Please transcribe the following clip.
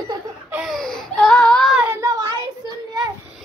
Hello भाई सुन ले।